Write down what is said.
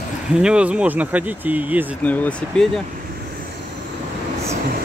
Невозможно ходить и ездить на велосипеде.